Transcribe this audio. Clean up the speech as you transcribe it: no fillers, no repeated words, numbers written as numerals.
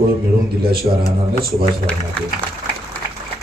मिळवून दिल्याशिवाय राहणार नाही सुभाषराव.